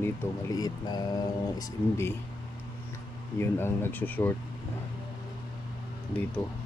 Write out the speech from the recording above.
Dito maliit na SMD, yun ang nagsushort dito.